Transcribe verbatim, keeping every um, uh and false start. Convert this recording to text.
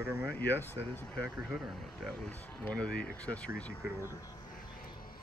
Ornament? Yes, that is a Packard hood ornament. That was one of the accessories you could order.